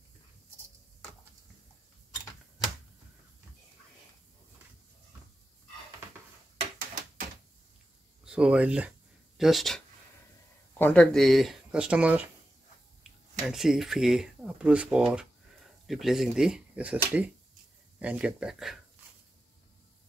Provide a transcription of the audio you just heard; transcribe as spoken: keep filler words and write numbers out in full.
So I'll just contact the customer and see if he approves for replacing the S S D and get back.